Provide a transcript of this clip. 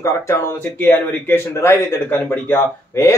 Correct ആണോ എന്ന് check ചെയ്യാനും ഒരു ഇക്വേഷൻ ഡിറൈവ് ചെയ്തെടുക്കാനും പഠിക്കുക.